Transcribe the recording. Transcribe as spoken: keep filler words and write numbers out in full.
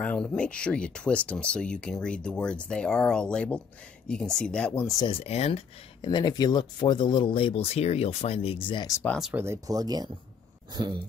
Make sure you twist them so you can read the words. They are all labeled. You can see that one says end. And then if you look for the little labels here, you'll find the exact spots where they plug in.